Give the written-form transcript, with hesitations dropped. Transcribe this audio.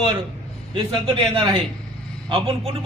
हे संकट येणार आहे. आपण कुठे?